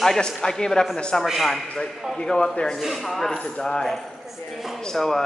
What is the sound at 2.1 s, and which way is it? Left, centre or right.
Speech, centre.